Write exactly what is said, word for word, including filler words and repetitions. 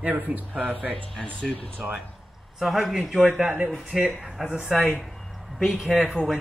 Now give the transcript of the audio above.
Everything's perfect and super tight. So I hope you enjoyed that little tip. As I say, be careful when